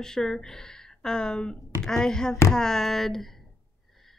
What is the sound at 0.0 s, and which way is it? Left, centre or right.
Speech, centre.